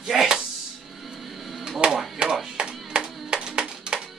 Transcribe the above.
Yes! Oh my gosh.